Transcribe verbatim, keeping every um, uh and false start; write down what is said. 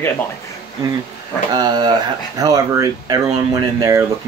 Mm-hmm. Uh, however, everyone went in there looking.